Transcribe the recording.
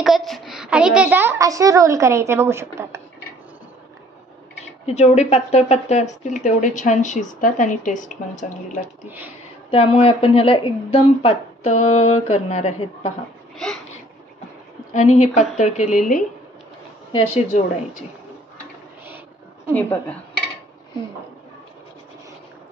एकच आणि त्याचा असे रोल करायचे, बघू शकतात. हे जेवढे पातळ पातळ असतील तेवढे छान शिजतात आणि टेस्ट पण चांगली लागते. त्यामुळे आपण ह्याला एकदम पातळ करणार आहेत पहा. आणि हे पातळ केलेले हे असे जोडायचे, हे बघा.